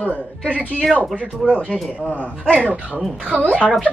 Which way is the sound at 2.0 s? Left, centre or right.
Left.